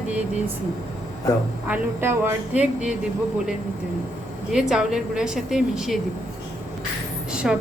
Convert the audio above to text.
দিয়ে দিয়েছি। দাও। আলুটা অর্ধেক দিয়ে দেব বোলের ভিতরে, দিয়ে চাউলের গুঁড়ার সাথে মিশিয়ে দিব। সব।